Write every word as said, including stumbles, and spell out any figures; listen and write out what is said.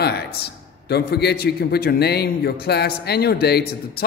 Right. Don't forget you can put your name, your class, and your dates at the top.